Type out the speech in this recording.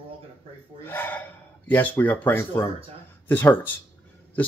We're all going to pray for you. Yes, we are praying for him. Hurts, huh? This hurts. This